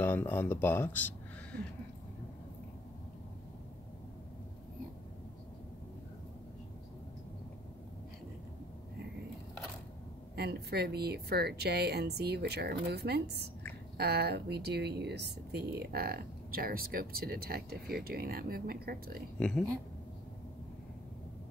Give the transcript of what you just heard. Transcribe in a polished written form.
On the box. And for J and Z, which are movements, we do use the gyroscope to detect if you're doing that movement correctly. Mm-hmm. Yeah.